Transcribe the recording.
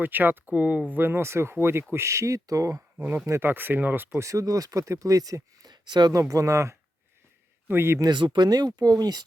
Спочатку виносив хворі кущі, то воно б не так сильно розповсюдилось по теплиці. Все одно б вона, ну, її б не зупинив повністю.